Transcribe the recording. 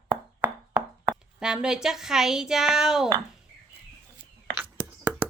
ต๋ามด้วยจะไคร้เจ้า